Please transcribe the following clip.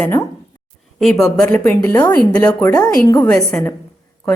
ఈ బొబ్బర్ల పిండిలో ఇందులో కూడా ఇంగు వేసాను.